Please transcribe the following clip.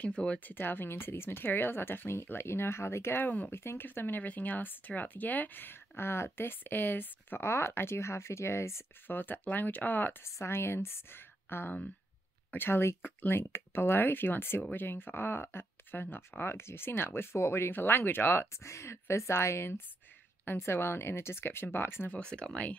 Looking forward to delving into these materials. I'll definitely let you know how they go and what we think of them and everything else throughout the year. This is for art. I do have videos for language art, science, which I'll link below if you want to see what we're doing for art, not for art, because you've seen that, for what we're doing for language art, for science, and so on in the description box. And I've also got my